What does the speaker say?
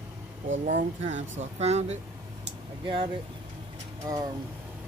For a long time. So I found it. I got it.